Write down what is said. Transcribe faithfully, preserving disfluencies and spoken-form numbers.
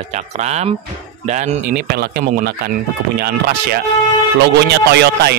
Cakram, dan ini peleknya menggunakan kepunyaan Rush ya. Logonya Toyota.